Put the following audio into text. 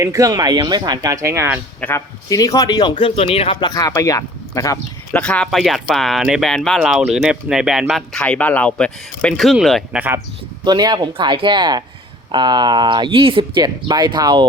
เป็นเครื่องใหม่ยังไม่ผ่านการใช้งานนะครับ ทีนี้ข้อดีของเครื่องตัวนี้นะครับ ราคาประหยัดนะครับ ราคาประหยัดฝ่าในแบรนด์บ้านเราหรือในแบรนด์บ้านไทยบ้านเราเป็นครึ่งเลยนะครับ ตัวนี้ผมขายแค่27ใบเทา